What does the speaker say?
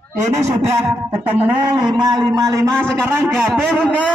Ini sudah ketemu 555, sekarang gabung ke.